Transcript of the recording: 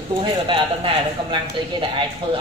ទោះឲ្យតែអត់ដឹងថានឹងកម្លាំងស្អីគេដែលអាចធ្វើ។